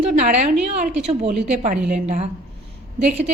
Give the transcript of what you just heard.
কিন্তু নারায়ণীও আর কিছু বলিতে পারিলেন না। দেখিতে।